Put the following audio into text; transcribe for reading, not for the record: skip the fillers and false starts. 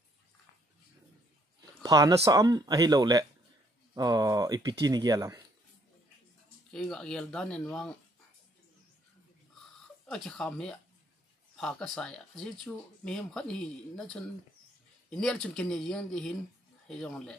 Pha nasa am ahilou le, ipi ti nagel am? Kei ga gel dan in vang akikham hi pha kasa e. Ajeh chu mihem khat hina chun inel chun kinei jeng ding ahin, hijongle.